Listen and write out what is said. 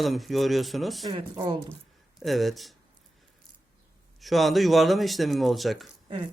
Yoğuruyorsunuz. Evet, oldu. Evet. Şu anda yuvarlama işlemi mi olacak? Evet.